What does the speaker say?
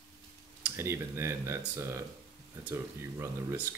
And even then, you run the risk.